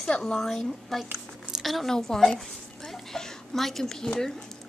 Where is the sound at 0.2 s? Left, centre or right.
Centre.